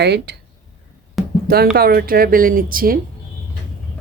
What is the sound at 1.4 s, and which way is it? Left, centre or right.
A woman's voice, right.